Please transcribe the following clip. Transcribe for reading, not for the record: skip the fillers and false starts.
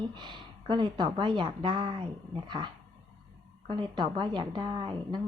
ก็เลยตอบว่าอยากได้นะคะ ก็เลยตอบว่าอยากได้